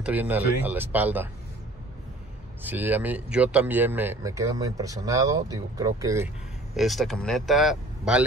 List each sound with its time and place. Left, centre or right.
0.0 s speech: centre
2.6 s speech: centre